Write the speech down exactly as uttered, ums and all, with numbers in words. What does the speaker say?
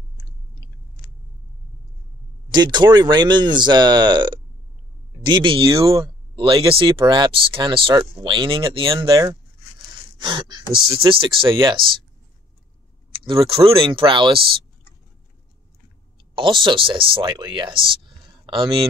Did Corey Raymond's uh, D B U legacy perhaps kind of start waning at the end there? The statistics say yes. The recruiting prowess also says slightly yes. I mean,